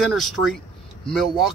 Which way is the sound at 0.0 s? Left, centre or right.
Centre.